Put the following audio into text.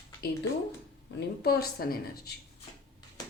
ಇದು ನಿಮ್ಮ person energy.